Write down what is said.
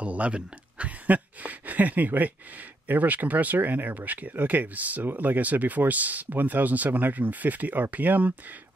11. Anyway, airbrush compressor and airbrush kit. Okay, so like I said before, 1,750 RPM.